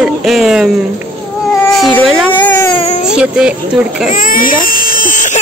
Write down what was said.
Ciruela, 7 turcas liras.